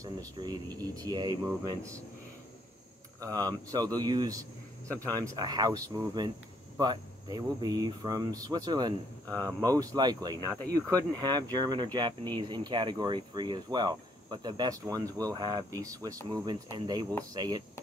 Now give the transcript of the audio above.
Industry, the ETA movements. So they'll use sometimes a house movement, but they will be from Switzerland, most likely. Not that you couldn't have German or Japanese in Category 3 as well, but the best ones will have the Swiss movements, and they will say it.